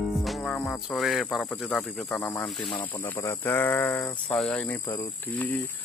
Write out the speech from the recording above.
Selamat sore para pecinta bibit tanaman dimanapun Anda berada. Saya ini baru di